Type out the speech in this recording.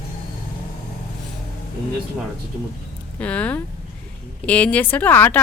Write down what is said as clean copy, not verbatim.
ఏం చేస్తున్నాడు చిట్టుముట్టు? ఏం చేస్తాడు? ఆట.